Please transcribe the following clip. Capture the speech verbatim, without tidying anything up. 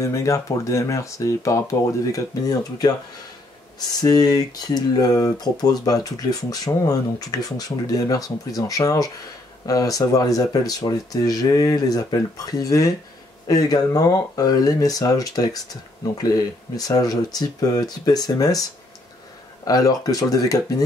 Méga pour le D M R, c'est par rapport au D V quatre Mini en tout cas, c'est qu'il euh, propose bah, toutes les fonctions, hein, donc toutes les fonctions du D M R sont prises en charge, à savoir les appels sur les T G, les appels privés, et également euh, les messages texte, donc les messages type, euh, type S M S, alors que sur le D V quatre Mini,